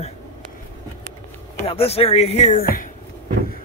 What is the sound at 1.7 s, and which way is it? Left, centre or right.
Speech, left.